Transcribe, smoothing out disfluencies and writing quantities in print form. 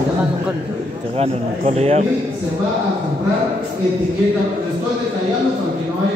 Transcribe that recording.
Y se va a comprar etiqueta. Lo estoy detallando para que no haya.